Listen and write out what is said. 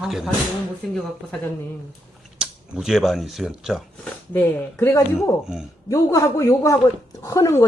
아, 발이 너무 못생겨갖고 사장님. 무지개반이 쓰였죠? 네. 그래가지고 요거하고 요거하고 하는 거.